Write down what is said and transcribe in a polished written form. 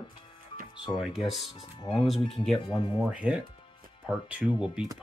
So I guess as long as we can get one more hit, part 2 will beat